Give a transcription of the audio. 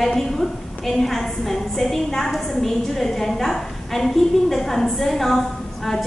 Livelihood enhancement, setting that as a major agenda and keeping the concern of